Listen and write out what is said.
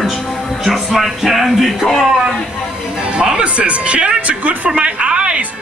Just like candy corn. Mama says carrots are good for my eyes.